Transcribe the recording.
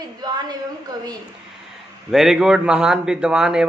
विद्वान एवं कवि। वेरी गुड, महान विद्वान एवं।